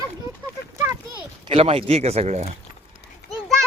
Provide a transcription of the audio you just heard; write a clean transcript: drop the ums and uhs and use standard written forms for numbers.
तिला माहिती आहे का सगळं?